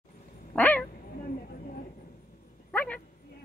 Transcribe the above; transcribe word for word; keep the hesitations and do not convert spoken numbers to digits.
And I'm never gonna.